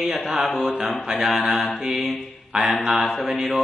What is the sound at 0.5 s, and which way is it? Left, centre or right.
Mantra, left.